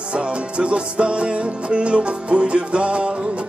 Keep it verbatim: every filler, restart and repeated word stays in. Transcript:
Sam chce zostanie lub pójdzie w dal.